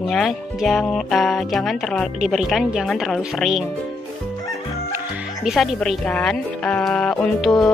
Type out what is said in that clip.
Jangan terlalu diberikan, jangan terlalu sering. Bisa diberikan untuk